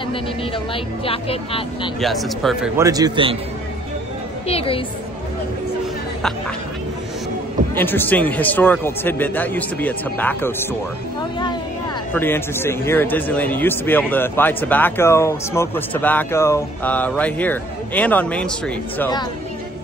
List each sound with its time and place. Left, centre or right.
1.0 s a man's voice: centre
2.0 s a man's voice: centre
2.8 s a man's voice: centre
4.5 s a man's voice: centre
7.7 s a man's voice: centre
12.1 s a man's voice: centre